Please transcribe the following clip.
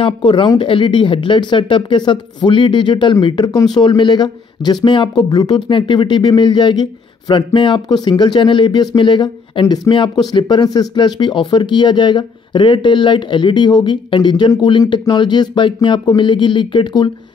आपको round LED headlight setup के साथ fully digital meter console मिलेगा, जिसमें आपको ब्लूटूथ कनेक्टिविटी भी मिल जाएगी। फ्रंट में आपको single channel ABS मिलेगा एंड इसमें आपको slipper and assist clutch भी ऑफर किया जाएगा। Rear tail light LED होगी and engine cooling technology इस बाइक में आपको मिलेगी लिक्विड कूल।